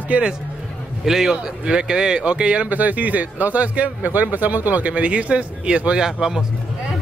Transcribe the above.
Quieres? Y le digo, le quedé, ok, ya lo empezó a decir, dice, no, ¿sabes qué? Mejor empezamos con lo que me dijiste y después ya, vamos.